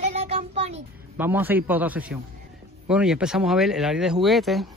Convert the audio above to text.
Vamos a seguir por otra sección. Bueno, ya empezamos a ver el área de juguetes.